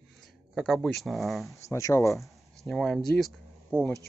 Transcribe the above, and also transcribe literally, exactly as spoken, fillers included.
Как обычно, сначала снимаем диск полностью.